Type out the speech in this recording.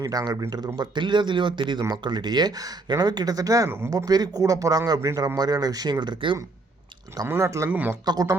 இறங்கிட்டாங்க அப்படின்றது ரொம்ப தெளிவாக தெரியுது மக்களிடையே. எனவே கிட்டத்தட்ட ரொம்ப பேர் கூட போகிறாங்க அப்படின்ற மாதிரியான விஷயங்கள் இருக்குது. தமிழ்நாட்டிலேருந்து மொத்த கூட்டமாக.